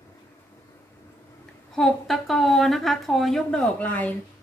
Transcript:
6 ตะกอนะคะ ทอยกดอกลาย